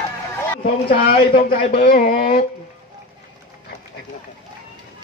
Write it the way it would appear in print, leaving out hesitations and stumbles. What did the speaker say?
ธงชัยธงชัยเบอร์6